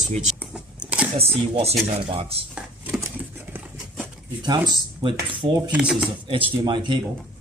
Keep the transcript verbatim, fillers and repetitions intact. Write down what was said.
Switch. Let's see what's inside the box. It comes with four pieces of H D M I cable.